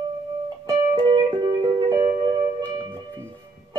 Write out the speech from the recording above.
Fifth.